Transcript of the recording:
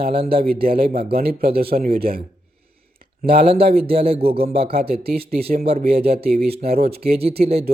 નાલંદા વિદ્યાલયમાં ગણિત પ્રદર્શન યોજાયું. નાલંદા વિદ્યાલય ઘોઘંબા ખાતે 30 ડિસેમ્બર 2023ના રોજ કેજીથી લઈ